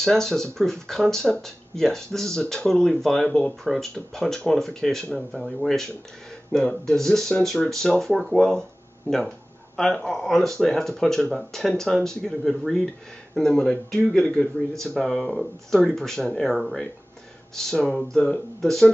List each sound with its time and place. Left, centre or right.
0.0 s speech: centre
6.9 s speech: centre
9.8 s speech: centre